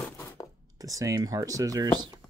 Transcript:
The same heart scissors.